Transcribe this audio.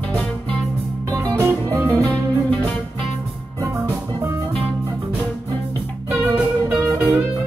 (no speech)